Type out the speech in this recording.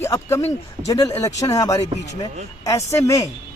Upcoming general election है हमारे बीच में, ऐसे में।